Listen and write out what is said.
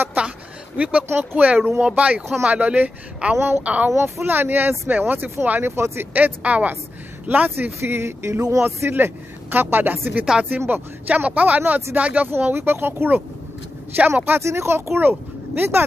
Pátápátá wípé kán kó ẹrù wọn báyìí, kán máa lọlé. Àwọn Fúlàní herdsmen, wọ́n ti fún wa ní 48 hours láti fi ìlú wọn sílẹ̀, ká padà síbi tá a ti ń bọ̀. Ṣé mọ̀ páwa náà ti dájọ́ fún wọn wípé kán kúrò? Ṣé mọ̀ pa ti ní kán kúrò nígbà?